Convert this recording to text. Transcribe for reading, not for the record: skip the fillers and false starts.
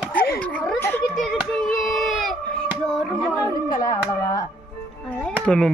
மறைச்சுக்கிட்டு இருக்கியே. யாரும் இழுக்கல அவ்வளவா. இப்போ.